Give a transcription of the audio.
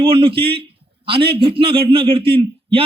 निवडणुकी अनेक घटना घडतील. या.